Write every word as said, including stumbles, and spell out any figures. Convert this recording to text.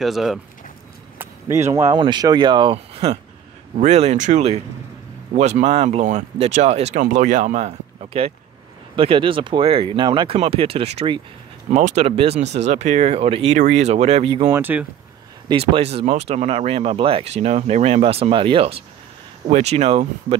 Because uh, reason why I want to show y'all huh, really and truly what's mind-blowing, that y'all, it's gonna blow y'all mind, okay? Because this is a poor area. Now, when I come up here to the street, most of the businesses up here or the eateries or whatever you going to, these places, most of them are not ran by blacks, you know? They ran by somebody else, which, you know, but